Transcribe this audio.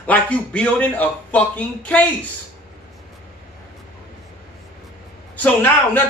Like you building a fucking case. So now nothing.